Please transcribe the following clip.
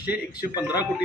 115 कोटी.